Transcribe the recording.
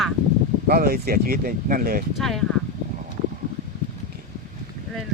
ก็เลยเสียชีวิตในนั่นเลย ใช่ค่ะ อ๋อ เลย